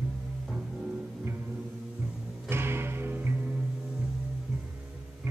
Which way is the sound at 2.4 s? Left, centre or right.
Right.